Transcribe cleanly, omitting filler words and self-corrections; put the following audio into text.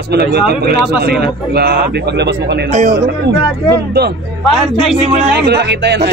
Mo nagulat yung paglabas mo kanina. Grabe, paglabas mo kanina. Ayoko. Ganda. Parang tricycle Hindi ko nakita yan.